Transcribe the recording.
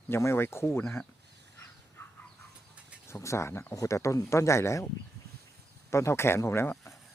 ยังไม่ไว้คู่นะฮะ สงสารนะโอ้โหแต่ต้นใหญ่แล้ว ต้นเท่าแขนผมแล้วอะ